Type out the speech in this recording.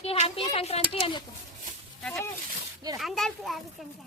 Happy Sankranti అని చెప్పు. అందరికీ హ్యాపీ సంక్రాంతి.